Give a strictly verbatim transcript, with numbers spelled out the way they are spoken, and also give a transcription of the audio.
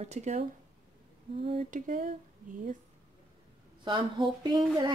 More to go. More to go. Yes. So I'm hoping that I